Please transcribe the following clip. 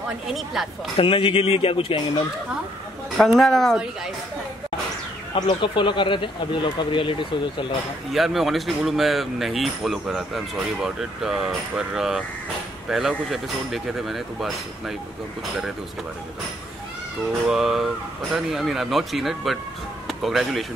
On any platform. Kangana ji के लिए क्या कुछ कहेंगे ma'am? Kangana Ranaut. Sorry guys. आप लॉकअप फॉलो कर रहे थे अभी, lockup reality show जो चल रहा था? यार, मैं ऑनेस्टली बोलूँ, मैं नहीं फॉलो कर रहा था। I am sorry about it. पर पहला कुछ एपिसोड देखे थे मैंने, तो बस उतना ही। हम कुछ कर रहे थे उसके बारे में, तो पता नहीं। I mean, I have not seen it, but congratulation.